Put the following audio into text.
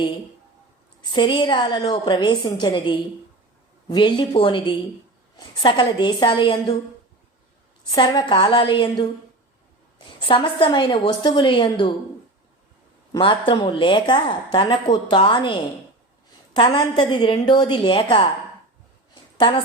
శరీరాలలో ప్రవేశించనిది, వెళ్ళిపోనిది, సకల దేశాలయందు సర్వకాలాలయందు సమస్తమైన వస్తువులయందు మాత్రము లేక తనకు తానే తనంతది రెండోది లేక తన.